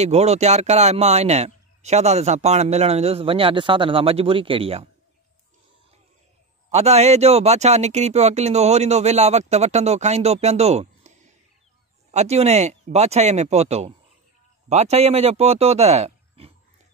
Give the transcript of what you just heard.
گهوڙو تيار ڪرائي، مان ان شهزادي سان پاڻ ملڻ ويندس، وڃان ڏسان ته هن سان مجبوري ڪهڙي آ. ادا هي جو بادشاهه نڪري پيو، هڪليندو هوريندو، ويلا وقت وٺندو، کائيندو پيئندو اچي انهي بادشاهيء ۾ پهتو. بادشاهيء ۾ جو پهتو ته.